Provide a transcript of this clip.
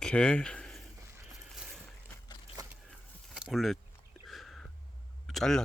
이렇게 원래 잘라.